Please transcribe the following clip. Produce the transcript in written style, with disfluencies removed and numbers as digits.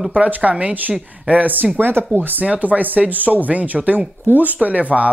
Praticamente 50% vai ser de solvente. Eu tenho um custo elevado.